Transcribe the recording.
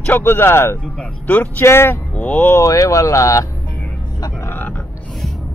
Çok güzel. Süper. Türkçe? Oo, eyvallah. Evet, süper.